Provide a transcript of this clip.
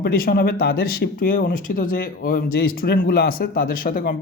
Competition হবে তাদের shift টুয়ে অনুষ্ঠিত যে স্টুডেন্টগুলো আছে তাদের সাথে।